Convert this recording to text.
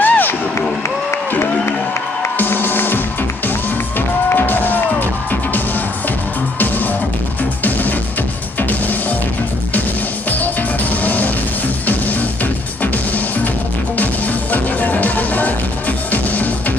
Sur le bord de la lumière.